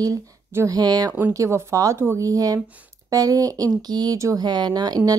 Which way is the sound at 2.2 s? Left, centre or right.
Right.